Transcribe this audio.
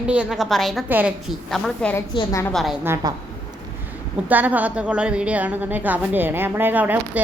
എന്നൊക്കെ പറയുന്ന തെരച്ചി, നമ്മൾ തെരച്ചി എന്നാണ് പറയുന്നത് കേട്ടോ. മുത്താന ഭാഗത്തൊക്കെ ഉള്ളൊരു വീഡിയോ കാണുന്നുണ്ടെങ്കിൽ കമൻറ്റ് ചെയ്യണേ. നമ്മളെയൊക്കെ അവിടെ.